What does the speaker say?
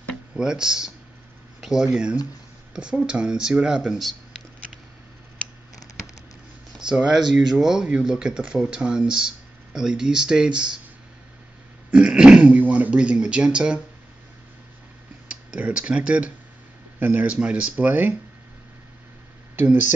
Let's plug in the Photon and see what happens. So as usual, you look at the Photon's LED states. We want it breathing magenta. There it's connected. And there's my display. Doing the